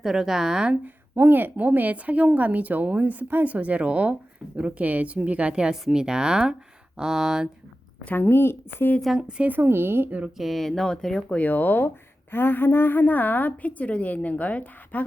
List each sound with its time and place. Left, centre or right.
0.0 s a woman's voice: centre
1.1 s a woman's voice: right; by 7.4 s centre
8.1 s a woman's voice: left
9.5 s speech: right
10.3 s speech: centre
11.3 s a woman's voice: left